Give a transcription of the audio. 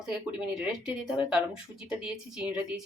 থেকে 20 মিনিট রেস্টে দিতে হবে, কারণ সুজিটা দিয়েছি, চিনিটা দিয়েছি।